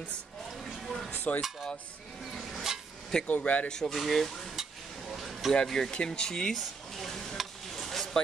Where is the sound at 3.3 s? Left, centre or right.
Left.